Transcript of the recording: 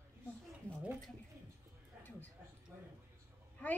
No, come here. Toes. Hi.